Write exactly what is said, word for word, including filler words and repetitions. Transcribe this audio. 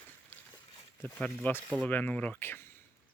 Тепер два з половиною роки.